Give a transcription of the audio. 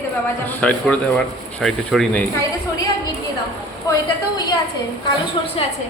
বাবা যেমন সাইড করে দে, আবার সাইডে ছড়িয়ে নেই। সাইডে ছড়িয়ে আর মিট দিয়ে দাও। ও, এটাতেও ইয়ে আছে, কালো সর্ষে আছে।